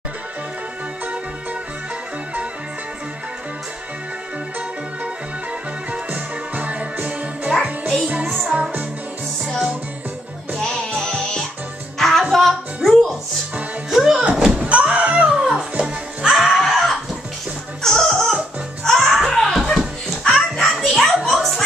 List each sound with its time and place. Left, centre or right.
5.9 s music: right
10.9 s music: centre
13.8 s music: centre
14.3 s a sound: centre
14.7 s door: right
15.3 s music: centre
16.3 s music: centre
17.8 s chicken: centre
18.9 s music: centre
21.3 s a sound: centre